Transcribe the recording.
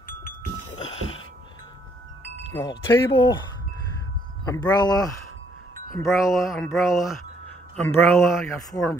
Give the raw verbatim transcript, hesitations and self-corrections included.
A little table, umbrella, umbrella, umbrella, umbrella. I got four.